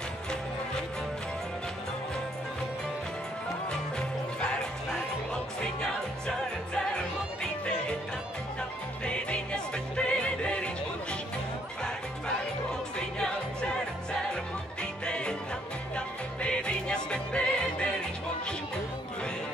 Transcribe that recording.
Ver, ver, plaukstiņā, dzer, dzer, mutītē, tap, tap, pēdiņas, bet pēderiņš burkš. Ver, ver, plaukstiņā, dzer, dzer, mutītē, tap, tap, pēdiņas, bet pēderiņš burkš.